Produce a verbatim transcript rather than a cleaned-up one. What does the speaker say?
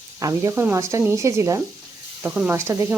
আমি যখন মাছটা নিয়ে এসেছিলাম তখন মাছটা দেখে।